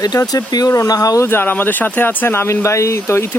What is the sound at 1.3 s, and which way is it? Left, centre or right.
Speech, left.